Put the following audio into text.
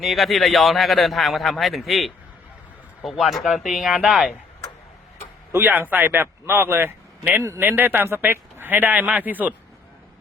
นี่ก็ที่ระยองนะฮะก็เดินทางมาทำให้ถึงที่6 วันการันตีงานได้ ทุกอย่างใส่แบบนอกเลย เน้นได้ตามสเปคให้ได้มากที่สุด